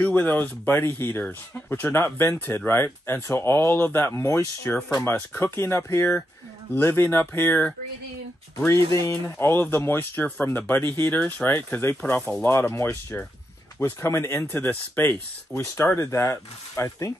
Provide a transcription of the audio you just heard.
Two of those buddy heaters, which are not vented, right? And so all of that moisture from us cooking up here, living up here, breathing, all of the moisture from the buddy heaters, right? Because they put off a lot of moisture, was coming into this space. We started that, I think,